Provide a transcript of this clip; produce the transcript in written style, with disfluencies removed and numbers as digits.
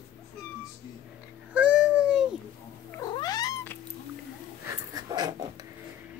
Hi.